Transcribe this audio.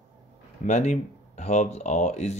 Many herbs are easy.